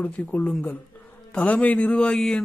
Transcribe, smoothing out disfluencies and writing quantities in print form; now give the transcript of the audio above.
கொள்ளுங்கள். தலைமை நிர்வாகி.